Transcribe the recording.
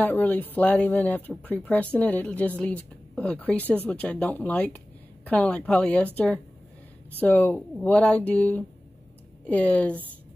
Not really flat even after prepressing it. It just leaves creases, which I don't like, kind of like polyester. So what I do is